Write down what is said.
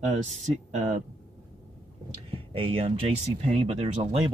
a J.C. Penney, but there's a label.